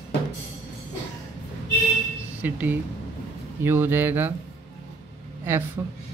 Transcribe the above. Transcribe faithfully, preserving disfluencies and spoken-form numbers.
City, ये हो जाएगा एफ।